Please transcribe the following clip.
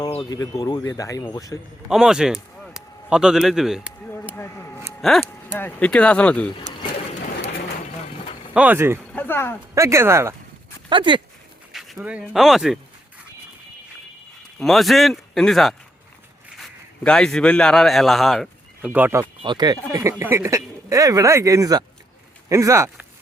যিবা গরু ইবা দেহাইয়ুম অবশ্যই। ও মহসিন, হত দিলে দিবে? হ্যাঁ? ইক্কে চাস না তুই? ও মহসিন। এক্কে চা। আচ্ছা। ও মহসিন। মহসিন, ইন্দি চা। গাইস, ইবা অইলদে আঁরার এলাহার ঘটক, ওকে? এই বেটা, ইন্দি চা। ইন্দি চা।